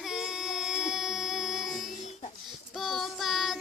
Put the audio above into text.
Hej, popadamy.